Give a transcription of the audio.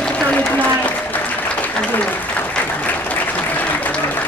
Chalo.